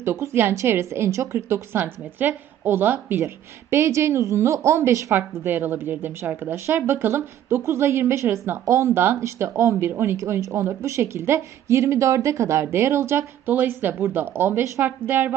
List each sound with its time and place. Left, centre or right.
0.0 s a woman's voice: right
5.1 s a woman's voice: right
8.6 s a woman's voice: right
13.5 s a woman's voice: right